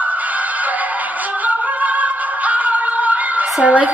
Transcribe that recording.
So I like